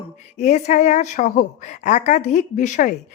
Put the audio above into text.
SIR সহ একাধিক বিষয়ে।